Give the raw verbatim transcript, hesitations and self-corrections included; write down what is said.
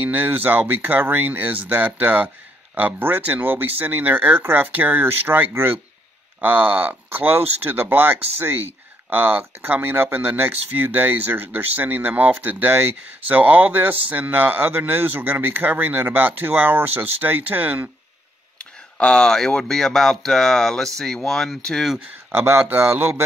News I'll be covering is that uh, uh, Britain will be sending their aircraft carrier strike group uh, close to the Black Sea uh, coming up in the next few days. They're, they're sending them off today. So all this and uh, other news we're gonna be covering in about two hours, so stay tuned. Uh, it would be about, uh, let's see, one, two, about uh, a little bit.